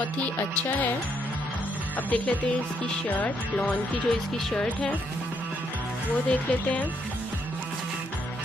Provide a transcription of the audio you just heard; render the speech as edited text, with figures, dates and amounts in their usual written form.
बहुत ही अच्छा है। अब देख लेते हैं इसकी शर्ट, लॉन की जो इसकी शर्ट है वो देख लेते हैं।